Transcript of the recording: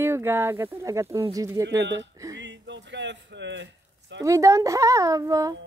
Gaga talaga tong Juliet na to. We don't have. We don't have.